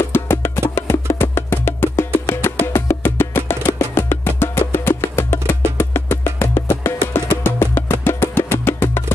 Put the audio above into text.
(no speech)